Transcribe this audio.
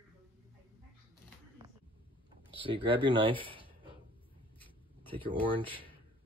So you grab your knife, take your orange.